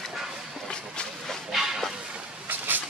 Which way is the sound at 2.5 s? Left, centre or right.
Right.